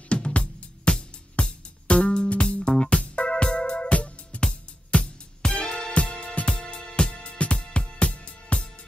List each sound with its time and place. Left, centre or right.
0.1 s music: left